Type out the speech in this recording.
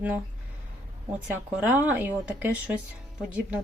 Оця кора і отаке щось подібне.